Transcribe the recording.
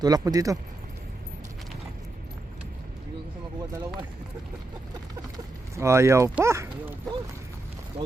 Tulak mo dito. Hindi ko kasi makuha dalawa. Ayaw pa. Ayaw pa.